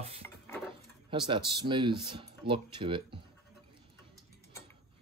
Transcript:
Has that smooth look to it.